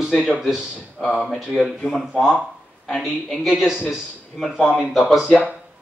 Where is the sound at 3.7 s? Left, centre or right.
Centre.